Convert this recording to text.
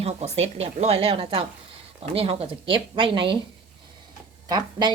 เฮาก็เสร็จเรียบร้อยแล้วนะเจ้า ต๋อนนี้เฮาก็จะเก็บไว้ในกับได้